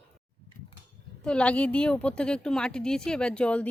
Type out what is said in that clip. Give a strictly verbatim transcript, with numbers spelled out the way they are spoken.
তো লাগিয়ে দিয়ে ওপর থেকে একটু মাটি দিয়েছি, এবার জল দিয়ে।